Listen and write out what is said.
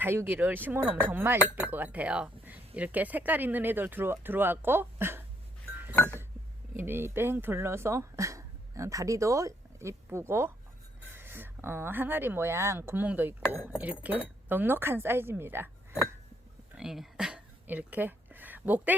다육이를 심어놓으면 정말 이쁠 것 같아요. 이렇게 색깔 있는 애들 들어왔고 이리 뺑 둘러서 다리도 이쁘고 항아리 모양 구멍도 있고 이렇게 넉넉한 사이즈입니다. 예, 이렇게 목대.